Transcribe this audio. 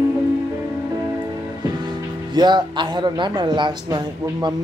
Yeah, I had a nightmare last night where my